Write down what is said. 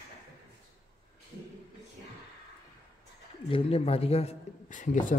이런 데 마디가 생겼잖아요.